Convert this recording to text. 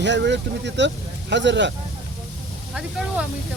ह्या वेळेत तुम्ही तिथं हजर राहा. आधी कळवू आम्ही.